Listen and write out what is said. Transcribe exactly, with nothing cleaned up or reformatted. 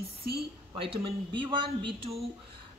C, vitamin B one, B two,